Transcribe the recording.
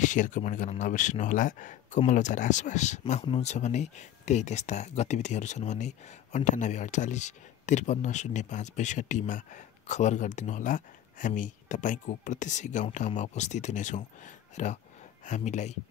Share comment गर्न नबिर्सनुहोला। कमल बजार आसपासमा हुनुहुन्छ भने त्यही त्यस्ता गतिविधिहरू छन् भने 9848530562मा खबर गरिदिनुहोला। हामी तपाईँको प्रत्यक्ष गाउँठाउँमा उपस्थित हुनेछौँ र हामीलाई।